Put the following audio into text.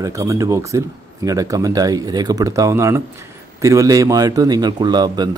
Comment ബോക്സിൽ നിങ്ങളുടെ കമൻറ്റായി രേഖപ്പെടുത്താവുന്നതാണ്. തിരുവല്ലയുമായിട്ട് നിങ്ങൾക്കുള്ള ബന്ധം.